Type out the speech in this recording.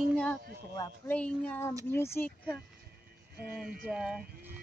People are playing music and.